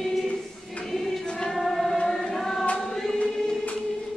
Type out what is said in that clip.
Eternally.